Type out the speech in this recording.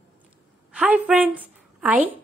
Hi friends, I,